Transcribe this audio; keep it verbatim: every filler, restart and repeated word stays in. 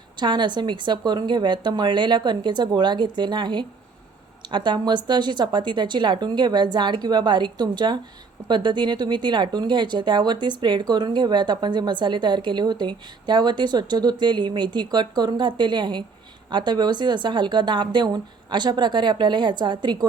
छान असं मिक्सअप करून घेऊयात. तर मळलेला कणकेचा गोळा घेतलेला आहे. आता मस्त अशी चपाती त्याची लाटून घेऊयात. जाड किंवा बारीक तुमच्या पद्धतीने तुम्ही ती लाटून घ्यायची. त्यावरती स्प्रेड करून घेऊयात. आपण जे मसाले तयार केले होते त्यावरती स्वच्छ धुतलेली मेथी कट करून घातलेली आहे. आता व्यवस्थित असा हलका दाब देऊन अशा प्रकारे आपल्याला ह्याचा त्रिकोण.